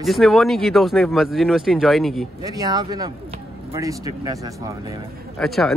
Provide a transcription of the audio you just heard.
जिसने वो नहीं की तो उसने यूनिवर्सिटी एंजॉय नहीं की। यार यहाँ पे ना बड़ी स्ट्रिक्टनेस है इस मामले में। अच्छा।